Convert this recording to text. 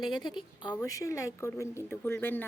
লেগে থাকে অবশ্যই লাইক করবেন, কিন্তু ভুলবেন না।